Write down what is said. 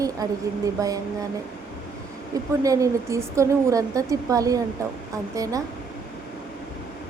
అడిగింది భయంగానే. ఇప్పుడు నేను నిన్ను తీసుకొని ఊరంతా తిప్పాలి అంటావు, అంతేనా?